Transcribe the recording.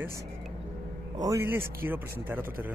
Hoy les quiero presentar otro terreno.